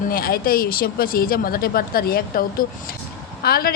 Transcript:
అయితే ఈ విషయంపై శ్రీజ మొదటి భర్త రియాక్ట్ అవుతూ. ఆల్రెడీ.